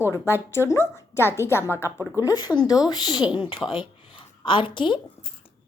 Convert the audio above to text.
করবার জন্য, যাতে জামা কাপড়গুলো সুন্দর সেন্ট হয় আর কি।